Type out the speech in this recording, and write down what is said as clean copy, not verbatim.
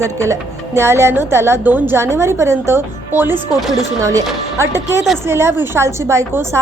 केलं. न्यायालयानं त्याला 2 जानेवारीपर्यंत पोलीस कोठडी सुनावली आहे. अटकेत असलेल्या विशालची बायको.